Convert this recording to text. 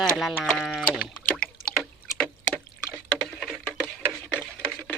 ละลาย